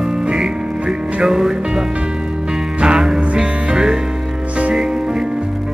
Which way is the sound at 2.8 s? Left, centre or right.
Centre.